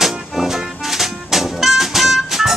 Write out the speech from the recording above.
(no speech)